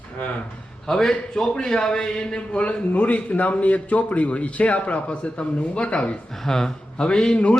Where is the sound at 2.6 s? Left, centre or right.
Left.